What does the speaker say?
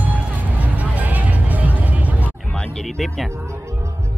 Em mời anh chị đi tiếp nha.